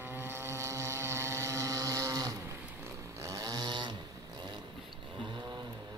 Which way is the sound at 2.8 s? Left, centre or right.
Right.